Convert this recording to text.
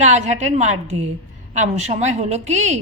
রাজহাটের মাঠ দিয়ে। এমন সময় হলো কি,